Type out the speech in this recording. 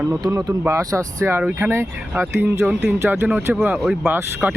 নতুন নতুন বাঁশ আসছে। আর ওইখানে তিন চারজন হচ্ছে ওই বাঁশ।